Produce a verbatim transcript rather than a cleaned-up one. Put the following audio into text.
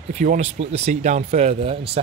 If you want to split the seat down further and